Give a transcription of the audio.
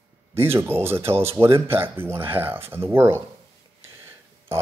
These are goals that tell us what impact we want to have in the world.